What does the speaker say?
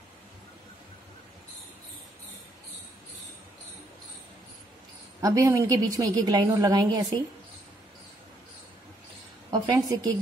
अभी हम इनके बीच में एक एक लाइन और लगाएंगे ऐसे ही। और फ्रेंड्स, ये केक।